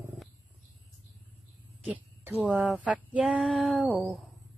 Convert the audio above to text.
เก็บถั่วฝักยาว